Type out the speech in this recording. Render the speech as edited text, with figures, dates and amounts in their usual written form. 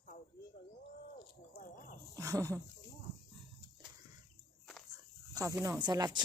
ค่ะพี่น้อง สำหรับ